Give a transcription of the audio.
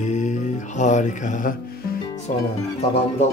Harika. Sonra tabağımı da.